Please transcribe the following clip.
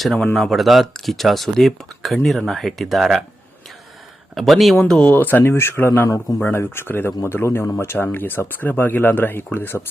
ದರ್ಶನವನ್ನ ಪಡೆದ ಕಿಚ್ಚ ಸುದೀಪ್ ಕಣ್ಣೀರನ್ನ ಇಟ್ಟಿದ್ದಾರೆ. ಬನ್ನಿ, ಈ ಒಂದು ಸನ್ನಿವೇಶಗಳನ್ನ ನೋಡ್ಕೊಂಡ್ ಬರೋಣ ವೀಕ್ಷಕರೇ. ಇದಕ್ಕೆ ಮೊದಲು ನೀವು ನಮ್ಮ ಚಾನಲ್ಗೆ ಸಬ್ಸ್ಕ್ರೈಬ್ ಆಗಿಲ್ಲ ಅಂದ್ರೆ ಈ ಕೂಡಲೇ.